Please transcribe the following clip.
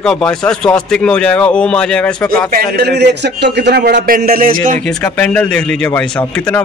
का भाई साहब स्वास्तिक में हो जाएगा, ओम आ जाएगा, इसमें काफी सारी पेंडल भी देख सकते हो कितना बड़ा पेंडल है इसका। देखिए इसका पेंडल देख लीजिए भाई साहब कितना।